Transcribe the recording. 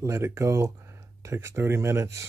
Let it go. Takes 30 minutes.